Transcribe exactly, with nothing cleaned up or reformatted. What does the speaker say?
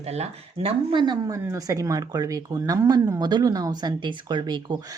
ಅಲ್ಲ, ನಮ್ಮ ನಮ್ಮನ್ನು ಸರಿ ಮಾಡಿಕೊಳ್ಬೇಕು. ನಮ್ಮನ್ನು ಮೊದಲು ನಾವು ಸಂತೈಸಿಕೊಳ್ಬೇಕು.